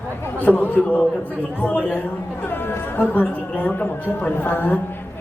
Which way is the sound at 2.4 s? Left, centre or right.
Left.